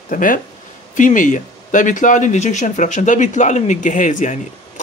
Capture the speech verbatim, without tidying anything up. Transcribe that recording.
تمام، في مية. ده بيطلع لي ال ejection fraction، ده بيطلع لي من الجهاز يعني.